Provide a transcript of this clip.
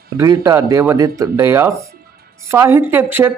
Rita ದೇವದಿತ್ Dias, ಸಾಹಿತ್ಯ ಕ್ಷೇತ್ರ.